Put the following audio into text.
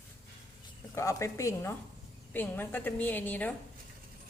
แล้วก็เอาไปปิ้งเนาะปิ้งมันก็จะมีไอ้นี้เนาะ